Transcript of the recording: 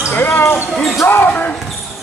Stay down. Keep driving.